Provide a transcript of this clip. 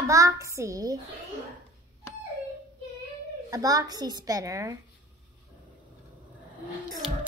A boxy spinner.